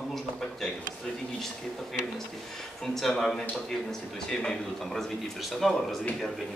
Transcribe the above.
Нужно подтягивать стратегические потребности, функциональные потребности, то есть я имею в виду там развитие персонала, развитие организации.